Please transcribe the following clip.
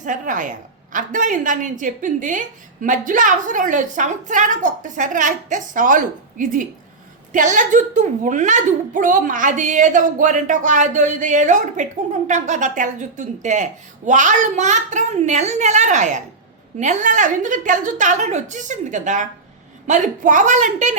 రాయాలి. అర్థమైందా నేను చెప్పింది? మధ్యలో అవసరం లేదు, సంవత్సరానికి ఒక్కసారి రాస్తే చాలు. ఇది తెల్ల జుట్టు ఉన్నది ఇప్పుడు అది ఏదో గోరింటాకు అదో ఇదో ఏదో ఒకటి పెట్టుకుంటుంటాం కదా తెల్ల జుట్టు ఉంటే, వాళ్ళు మాత్రం నెల నెల రాయాలి. నెల నెల, ఎందుకంటే తెల్ల జుట్టు ఆల్రెడీ వచ్చేసింది కదా, మరి పోవాలంటే.